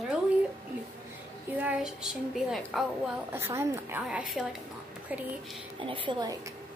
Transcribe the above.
Literally, you guys shouldn't be like, oh, well, if I feel like I'm not pretty, and I feel like